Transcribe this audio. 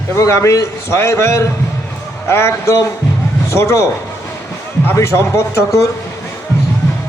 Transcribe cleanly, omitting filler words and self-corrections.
এবং আমি ছয় ভাইয়ের একদম ছোট, আমি সম্পদ ঠাকুর।